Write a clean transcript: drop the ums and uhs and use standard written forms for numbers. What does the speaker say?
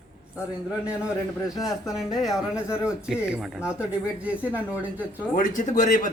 Sir, ఇందులో నేను రెండు ప్రశ్నలు వేస్తానండి. ఎవరైనా సరే వచ్చి నాతో డిబేట్ చేసి నన్ను ఓడించవచ్చు. ఓడించితే గొర్రె.